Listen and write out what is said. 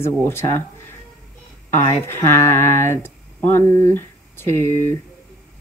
Of water. I've had 1, 2,